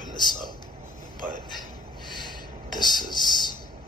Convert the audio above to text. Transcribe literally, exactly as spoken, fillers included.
This up, but this is.